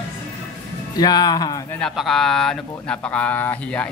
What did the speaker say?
Yan, na napaka ano po, napaka hiya.